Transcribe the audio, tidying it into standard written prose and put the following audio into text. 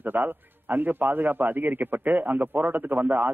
அங்கு பாதுகாப்பு அதிகரிக்கப்பட்டு அங்கு போராட்டத்துக்கு வந்த